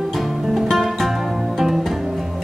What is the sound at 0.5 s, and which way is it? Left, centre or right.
Music, centre.